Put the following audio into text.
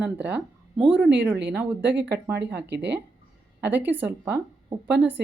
ನಂತರ 3 ನೀರುಳ್ಳಿನ ಉದ್ದಗೆ ಕಟ್ ಮಾಡಿ ಹಾಕಿದೆ. ಅದಕ್ಕೆ ಸ್ವಲ್ಪ ಉಪ್ಪನ್ನು.